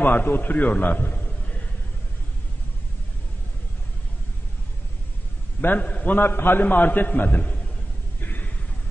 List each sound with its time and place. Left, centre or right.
0.0 s a man's voice: left
5.6 s a man's voice: left
8.2 s a sound: left